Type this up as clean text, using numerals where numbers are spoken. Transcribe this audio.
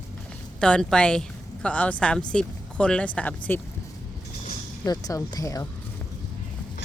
ตอนไปเขาเอา30คนละ30รถสองแถว